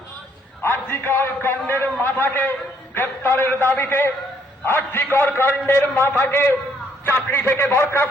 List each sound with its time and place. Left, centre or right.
0.6 s a man's voice: left